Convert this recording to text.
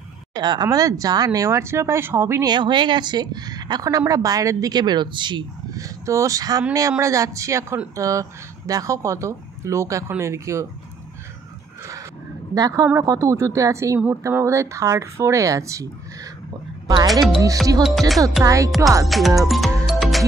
আমাদের যা নেওয়ার ছিল প্রায় সবই নেওয়া হয়ে গেছে। এখন আমরা বাইরের দিকে বেরোচ্ছি। তো সামনে আমরা যাচ্ছি এখন। দেখো কত লোক এখন এদিকে। দেখো আমরা কত উঁচুতে আছি। এই মুহূর্তে আমরা বোধহয় থার্ড ফ্লোরে আছি। বাইরে বৃষ্টি হচ্ছে তো তাই একটু।